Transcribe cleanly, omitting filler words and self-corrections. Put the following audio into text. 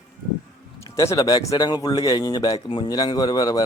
അത്യാവശ്യം back side ഞങ്ങൾ full കഴിഞ്ഞ് കഴിഞ്ഞാൽ ബാക്ക് മുന്നിൽ ഞങ്ങൾക്ക് ഒരു.